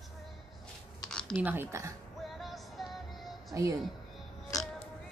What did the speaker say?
Hindi makita. Ayun.